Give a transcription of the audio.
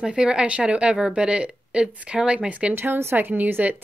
My favorite eyeshadow ever, but it's kind of like my skin tone, so I can use it.